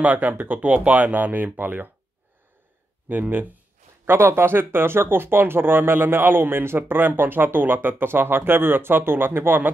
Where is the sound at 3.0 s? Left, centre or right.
Right.